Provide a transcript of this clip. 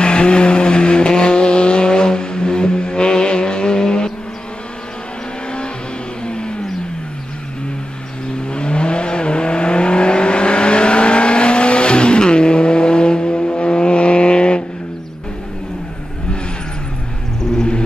(no speech)